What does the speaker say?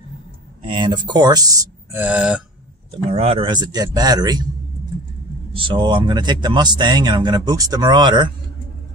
And of course, the Marauder has a dead battery. So I'm going to take the Mustang and I'm going to boost the Marauder.